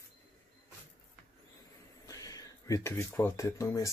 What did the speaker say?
Vidite vi kvalitetnog mesa.